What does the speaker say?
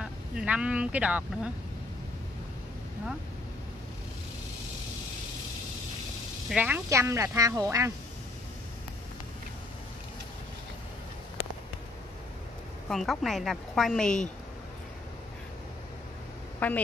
5 cái đọt nữa. Đó. Ráng chăm là tha hồ ăn. Còn gốc này là khoai mì. Khoai mì.